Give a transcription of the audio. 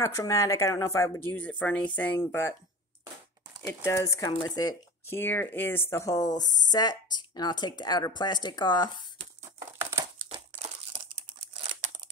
Monochromatic, I don't know if I would use it for anything, but it does come with it. Here is the whole set, and I'll take the outer plastic off.